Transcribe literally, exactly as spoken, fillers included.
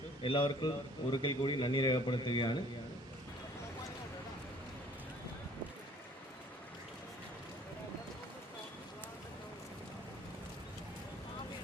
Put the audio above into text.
എല്ലാവർക്കും ഒരിക്കൽ കൂടി നന്ദി രേഖപ്പെടുത്തുകയാണ്.